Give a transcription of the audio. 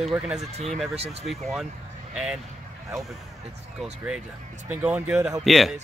Working as a team ever since week one, and I hope it goes great. It's been going good. I hope it stays.